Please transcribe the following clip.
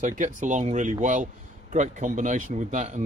So it gets along really well. Great combination with that and